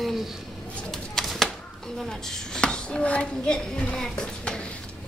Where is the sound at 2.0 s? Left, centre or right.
Centre.